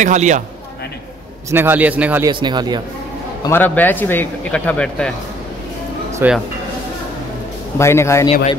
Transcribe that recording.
खा लिया मैंने, इसने खा लिया, इसने खा लिया, इसने खा लिया। हमारा बैच ही भाई इकट्ठा बैठता है। सोया भाई ने खाया नहीं है, भाई।